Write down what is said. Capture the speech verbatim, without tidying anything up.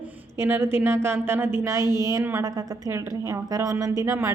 ಏನಾರು ತಿನ್ನಾಕ ಅಂತಾನ. ದಿನ ಏನು ಮಾಡೋಕ್ಕಾಕತ್ತೆ ಹೇಳ್ರಿ, ಯಾವಾಗಾರ ಒಂದೊಂದು ದಿನ.